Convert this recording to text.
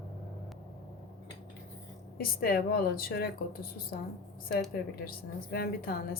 İsteğe bağlı çörek otu, susam serpebilirsiniz. Ben bir tane.